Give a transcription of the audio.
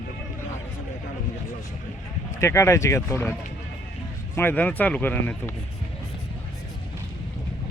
ते काढायचे का थोड्या? मैदान चालू करा नाही तो.